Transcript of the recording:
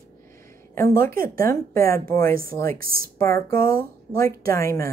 And look at them bad boys, like sparkle like diamonds.